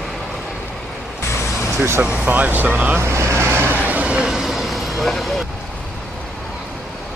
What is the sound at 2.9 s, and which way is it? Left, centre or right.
Vehicle, right.